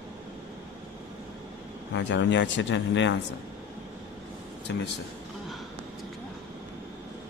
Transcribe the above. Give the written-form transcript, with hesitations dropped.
然后假如你要切成这样子，这没事。啊，就这样。